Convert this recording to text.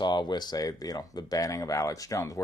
Saw with, say, the banning of Alex Jones.